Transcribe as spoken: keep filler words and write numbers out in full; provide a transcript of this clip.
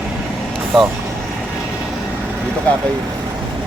Ito. Dito ka kay.